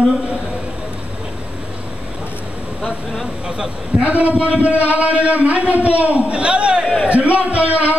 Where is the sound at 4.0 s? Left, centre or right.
Right.